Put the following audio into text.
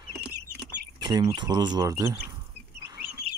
Plymouth horoz vardı.